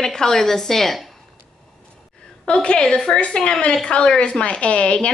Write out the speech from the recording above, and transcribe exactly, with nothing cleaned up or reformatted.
I'm gonna color this in. Okay, the first thing I'm gonna color is my egg, and